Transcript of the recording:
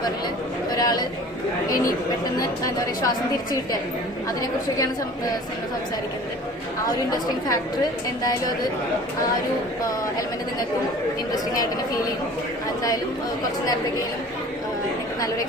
ഒരാൾ ഇനി പെട്ടെന്ന് എന്താ പറയുക, ശ്വാസം തിരിച്ചു കിട്ടുക, അതിനെക്കുറിച്ചൊക്കെയാണ് സിനിമ സംസാരിക്കുന്നത്. ആ ഒരു ഇൻട്രസ്റ്റിംഗ് ഫാക്ടർ എന്തായാലും അത് ആ ഒരു എലമെന്റ് നിങ്ങൾക്കും ഇൻട്രസ്റ്റിംഗ് ആയിട്ട് തന്നെ ഫീൽ ചെയ്യും. എന്തായാലും കുറച്ച് നേരത്തേക്കെങ്കിലും നിങ്ങൾക്ക് നല്ലൊരു.